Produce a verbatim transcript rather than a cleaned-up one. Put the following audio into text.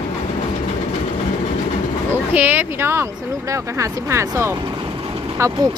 โอเคพี่น้องสรุปแล้วก็หาสิบห้าสอบเขาปลูก